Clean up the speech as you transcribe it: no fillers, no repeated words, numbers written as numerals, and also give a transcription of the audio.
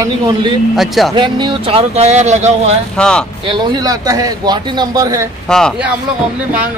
Running only. अच्छा। Brand new चारों tyre लगा हुआ है। हाँ। एलो ही लगता है, गुवाहाटी नंबर है। हाँ। ये हम लोग ओनली मांग।